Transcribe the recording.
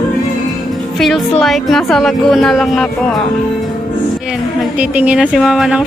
Feels like nasa Laguna lang ako ah. Yan, nagtitingin na si mama ng